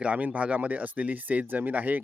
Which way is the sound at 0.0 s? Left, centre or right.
Right.